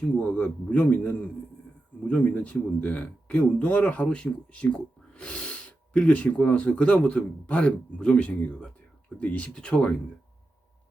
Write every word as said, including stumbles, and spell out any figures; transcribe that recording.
친구가 그 무좀 있는 무좀 있는 친구인데 걔 운동화를 하루 신고, 신고 빌려 신고 나서 그 다음부터 발에 무좀이 생긴 것 같아요. 그때 이십 대 초반인데.